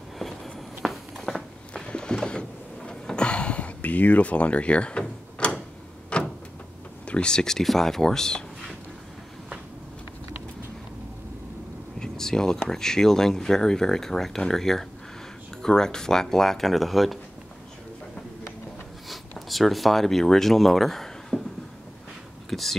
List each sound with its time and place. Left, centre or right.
0.2 s a sound: centre
1.7 s a sound: centre
7.1 s speech: centre
12.0 s speech: centre
19.0 s speech: centre
22.5 s whispering: centre